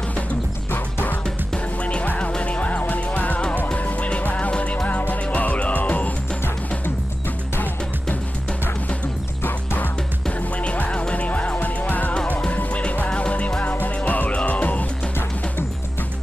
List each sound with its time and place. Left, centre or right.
0.7 s music: left
1.8 s music: left
7.5 s music: left
10.6 s music: left